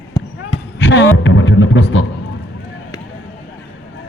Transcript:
Shot জন্য প্রস্তুত।